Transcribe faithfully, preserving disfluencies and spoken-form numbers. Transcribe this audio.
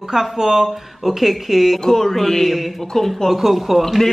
Okafor, Okeke, Okorie, Okonkwo. Okonkwo.